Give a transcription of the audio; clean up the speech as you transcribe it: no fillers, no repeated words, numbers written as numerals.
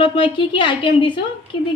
মই কি কি আইটেম দিছোঁ, কি।